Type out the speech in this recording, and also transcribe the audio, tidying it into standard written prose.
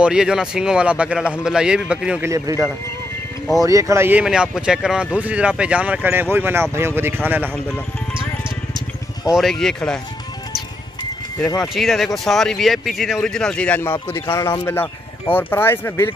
और ये जो ना सींगों वाला बकरा अल्हम्दुलिल्लाह, ये भी बकरियों के लिए ब्रीडर है। और ये खड़ा, ये मैंने आपको चेक करवाना। दूसरी जगह पे जानवर खड़े हैं, वो भी मैंने आप भाइयों को दिखाना है अल्हम्दुलिल्लाह। और एक ये खड़ा है, ये देखो ना चीज़ें देखो, सारी VIP चीज़ें, ओरिजिनल चीज़ें आज मैं आपको दिखाना अल्हम्दुलिल्लाह। और प्राइस में बिल्कुल।